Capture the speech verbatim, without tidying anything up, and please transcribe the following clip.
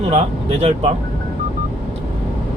누나 내잘빵.